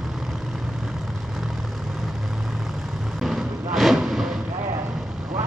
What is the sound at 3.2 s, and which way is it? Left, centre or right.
Vehicle, centre.